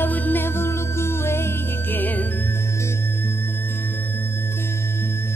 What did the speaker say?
I would never look away again.